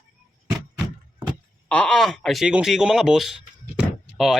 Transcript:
Ay sigong-sigo mga boss. Oh,